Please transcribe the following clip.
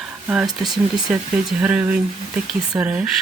175 гривень такі сережки.